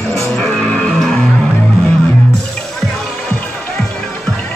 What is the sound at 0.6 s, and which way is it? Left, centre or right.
Music, centre.